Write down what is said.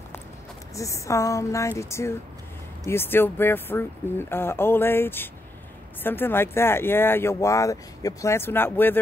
Is this Psalm 92? Do you still bear fruit in old age? Something like that. Yeah, your plants will not wither.